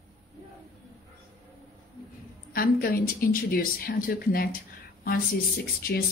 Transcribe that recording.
I'm going to introduce how to connect RC6GS